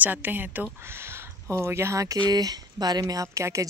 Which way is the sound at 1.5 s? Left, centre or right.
Right.